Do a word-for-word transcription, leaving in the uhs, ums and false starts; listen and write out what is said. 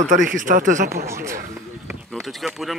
Tady chystáte za pochod? No teďka půjdeme.